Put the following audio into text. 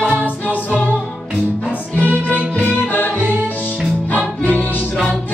Was noch so, was übrig geblieben ist, hat mich dran.